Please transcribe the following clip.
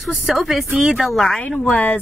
It was so busy. The line was